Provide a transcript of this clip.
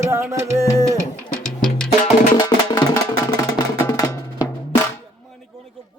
ஆனது. அம்மா, இன்னைக்கு உனக்கு.